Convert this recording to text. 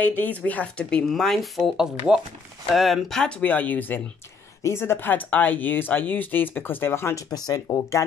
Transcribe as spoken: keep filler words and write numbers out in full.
Ladies, we have to be mindful of what um, pads we are using. These are the pads I use. I use these because they're a hundred percent organic.